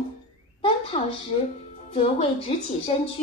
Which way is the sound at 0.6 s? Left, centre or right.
Left.